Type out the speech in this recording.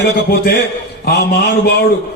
అడగకపోతే ఆ మహానుభావుడు.